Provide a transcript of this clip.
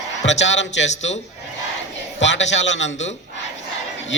ప్రచారం చేస్తూ పాఠశాల నందు.